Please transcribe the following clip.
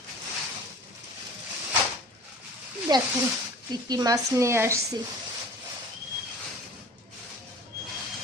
দেখেন কি কি মাছ নিয়ে আসছি।